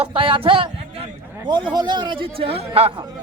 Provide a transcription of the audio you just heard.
অবস্থায় আছে। গোল হলে ওরা জিতছে। হ্যাঁ। হ্যাঁ।